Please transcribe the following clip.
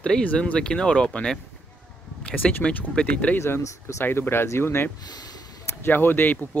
3 anos aqui na Europa, né? Recentemente eu completei 3 anos que eu saí do Brasil, né? Já rodei por